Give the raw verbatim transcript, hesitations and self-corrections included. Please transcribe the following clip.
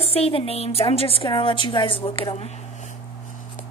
Say the names, I'm just gonna let you guys look at them.